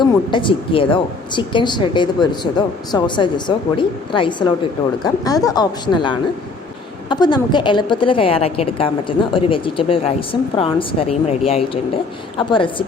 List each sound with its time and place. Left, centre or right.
0.0 s a woman's voice: centre